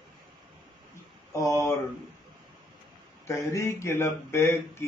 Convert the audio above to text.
और तहरीक लब्बैक की।